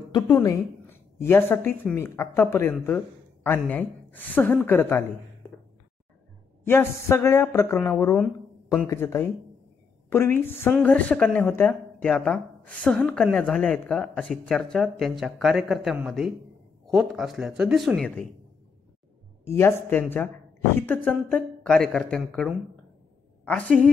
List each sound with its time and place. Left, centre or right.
0.1 s speech: centre
6.6 s a woman's voice: centre
19.5 s a woman's voice: centre